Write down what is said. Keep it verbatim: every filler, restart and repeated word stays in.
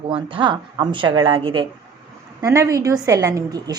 ಆಗುವಂತಹ ಅಂಶಗಳಾಗಿದೆ. ನನ್ನ ವಿಡಿಯೋಸ್ ಎಲ್ಲ ನಿಮಗೆ.